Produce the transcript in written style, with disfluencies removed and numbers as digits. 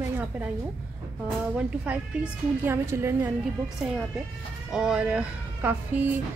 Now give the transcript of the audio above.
मैं यहाँ पर आई हूँ 1 to 5 pre school की यहाँ पे चिल्ड्रन यानी कि बुक्स हैं यहाँ पे, और काफ़ी।